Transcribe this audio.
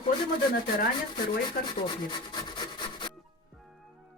Переходимо до натирання сирої картоплі.